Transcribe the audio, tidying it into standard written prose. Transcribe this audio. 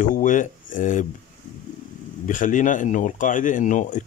هو بخلينا انه القاعدة انه.